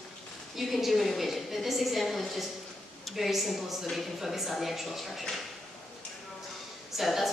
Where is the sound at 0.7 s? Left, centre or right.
Centre.